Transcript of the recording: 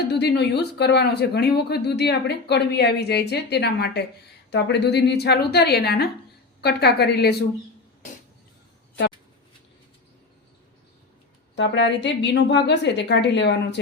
દૂધીનો use કરવાનો છે. ઘણી વખત દૂધી આપણે કડવી આવી જાય છે, તેના માટે તો આપણે દૂધીની છાલ ઉતારી અને આના કટકા કરી લેશું. તો આપણે આ રીતે બીનો ભાગ હશે તે કાઢી લેવાનો છે.